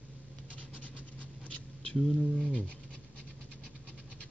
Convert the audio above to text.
Two in a row.